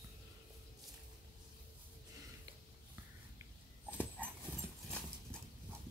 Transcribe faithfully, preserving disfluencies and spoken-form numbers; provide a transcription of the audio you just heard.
(no speech)